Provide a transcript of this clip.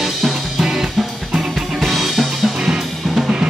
(no speech)